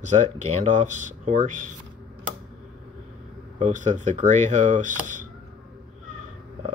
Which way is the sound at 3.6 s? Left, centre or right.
Right.